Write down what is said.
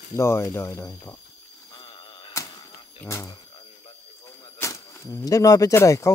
ໂດຍ ໂດຍ ໂດຍ ພໍ່. ເດັກນ້ອຍເປັນຈັ່ງໃດ ເຂົ້າ